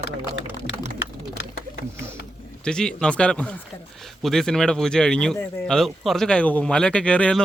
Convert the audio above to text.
ചേച്ചി നമസ്കാരം. പുതിയ സിനിമയുടെ പൂജ കഴിഞ്ഞു. അത് കുറച്ച് മലയൊക്കെ കയറിയെന്ന്.